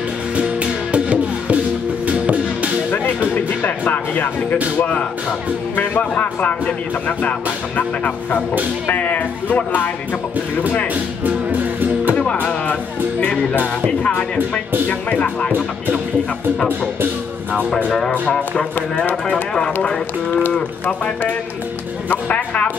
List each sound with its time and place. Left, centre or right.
0.4 s music: right
2.9 s music: left
4.7 s speech: left
11.2 s music: right
12.4 s music: left
13.8 s speech: left
19.2 s speech: centre
22.1 s speech: left